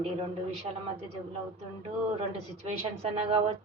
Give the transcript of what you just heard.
రెండు విషయాల మధ్య జగులు అవుతుండు, రెండు సిచ్యువేషన్స్ అన్నా కావచ్చు.